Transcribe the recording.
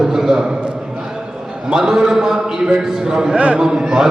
Manorama events from Khammam.